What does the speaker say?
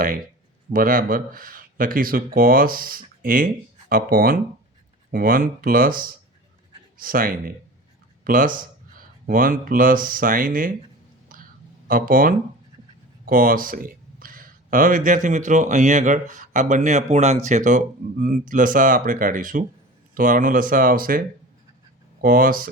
બરાબર લખીશું cos A upon one plus sine A plus one plus sine A upon cos A. હવે વિદ્યાર્થી મિત્રો, અહીંયા આગળ આ બંને અપૂર્ણાંક છે, તો લસા આપણે કાઢીશું. તો આનો લસા આવશે કોસ.